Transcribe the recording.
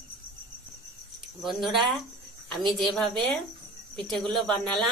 বন্ধুরা, আমি যেভাবে পিঠেগুলো বানালাম।